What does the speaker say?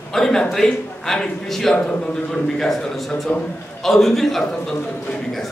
अनि मात्रै हामी कृषि अर्थतन्त्रको पनि विकास गर्न सक्छौँ, औद्योगिक अर्थतन्त्रको पनि विकास।